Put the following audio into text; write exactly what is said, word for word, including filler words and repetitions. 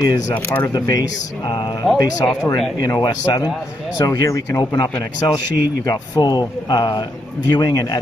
Is uh, part of the base, uh, base software in, in O S seven. So here we can open up an Excel sheet. You've got full uh, viewing and